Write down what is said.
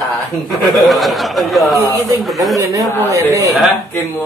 Iya. Iki sing bener ngene apa ngene? Hah? Kim.